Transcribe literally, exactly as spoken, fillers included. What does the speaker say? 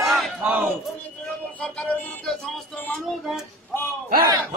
তৃণমূল সরকারের বিরুদ্ধে সমস্ত মানুষ এক হও।